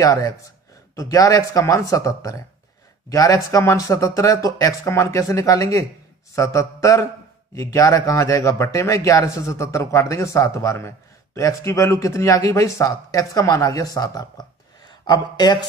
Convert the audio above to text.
11x, तो 11x का मान 77 है। 11x का मान 77 है तो x का मान कैसे निकालेंगे, 77, ये 11 कहाँ जाएगा बटे में, 11 से 77 को काट देंगे 7 बार में, तो x की वैल्यू कितनी आ गई भाई 7, x का मान आ गया 7 आपका। अब x